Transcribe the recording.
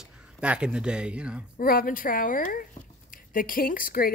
Back in the day, you know. Robin Trower, The Kinks' Greatest.